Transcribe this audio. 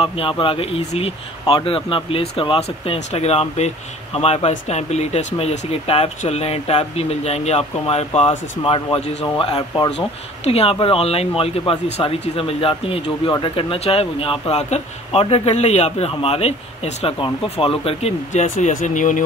आप यहाँ पर आकर ईज़िली ऑर्डर अपना प्लेस करवा सकते हैं। इंस्टाग्राम पे हमारे पास इस टाइम पे लेटेस्ट में जैसे कि टैब्स चल रहे हैं, टैब भी मिल जाएंगे आपको हमारे पास, स्मार्ट वॉचेज़ हों, एयरपॉड्स हों, तो यहाँ पर ऑनलाइन मॉल के पास ये सारी चीज़ें मिल जाती हैं। जो भी ऑर्डर करना चाहे वो यहाँ पर आकर ऑर्डर कर ले या फिर हमारे इंस्टा अकाउंट को फॉलो करके जैसे जैसे न्यू न्यू।